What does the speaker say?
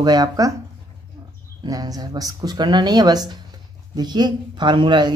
हो गया आपका आंसर। बस कुछ करना नहीं है, बस देखिए फार्मूला।